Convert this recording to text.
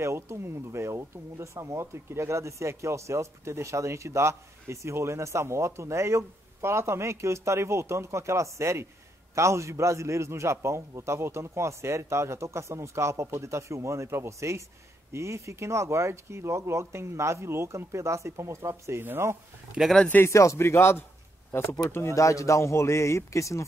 É outro mundo, velho. É outro mundo essa moto. E queria agradecer aqui ao Celso por ter deixado a gente dar esse rolê nessa moto, né? E eu falar também que eu estarei voltando com aquela série Carros de Brasileiros no Japão. Vou estar voltando com a série, tá? Já tô caçando uns carros pra poder tá filmando aí pra vocês. E fiquem no aguarde que logo logo tem nave louca no pedaço aí pra mostrar pra vocês, né não? Queria agradecer aí, Celso. Obrigado essa oportunidade de dar um rolê aí, porque se não